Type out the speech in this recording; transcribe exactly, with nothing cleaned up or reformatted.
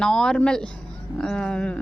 Normal.